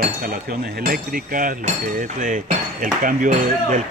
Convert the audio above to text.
Instalaciones eléctricas, lo que es el cambio del